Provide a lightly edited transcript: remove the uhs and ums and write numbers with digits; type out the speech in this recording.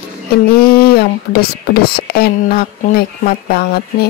Ini yang pedes-pedes enak, nikmat banget nih.